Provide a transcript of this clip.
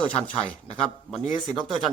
ชันชัยนะครับ วันนี้ศิษย์ดรชัน